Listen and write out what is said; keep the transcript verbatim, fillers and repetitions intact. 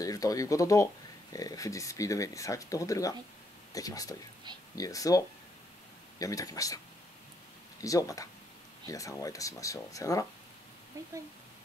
いるということと、えー、富士スピードウェイにサーキットホテルができますというニュースを読み解きました。以上、また皆さんお会いいたしましょう。さよなら。バイバイ。